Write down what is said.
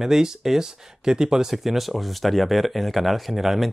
Me deis es qué tipo de secciones os gustaría ver en el canal generalmente.